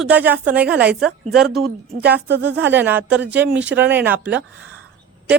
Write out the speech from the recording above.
सुद्धा जास्त नाही घालायचं. जर दूध जास्त जर झालं ना तर जे मिश्रण आहे ना आपलं ते.